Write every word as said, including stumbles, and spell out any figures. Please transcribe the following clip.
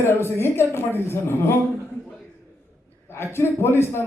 Sir, ಏನು character ಮಾಡಿದ್ದೀನಿ sir ನಾನು? ಆ್ಯಕ್ಚುಲಿ ಪೊಲೀಸ್ ನಾನು.